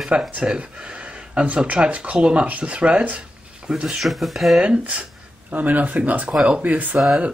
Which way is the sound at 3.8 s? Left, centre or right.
Centre.